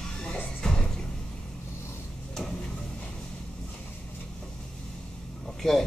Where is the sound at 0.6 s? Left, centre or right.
Centre.